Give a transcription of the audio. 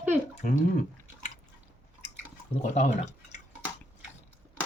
হুম, কোনো কথা হবে না।